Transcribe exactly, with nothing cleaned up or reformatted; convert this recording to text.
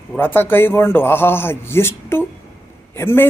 ವ್ರತ ಕೈಗೊಂಡು ಆಹಾ, ಎಷ್ಟು ಹೆಮ್ಮೆ.